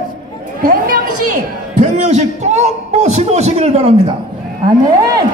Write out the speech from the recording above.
100명씩 100명씩 꼭 모시고 오시기를 바랍니다. 아멘.